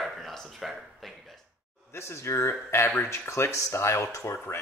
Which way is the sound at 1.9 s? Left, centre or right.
Left.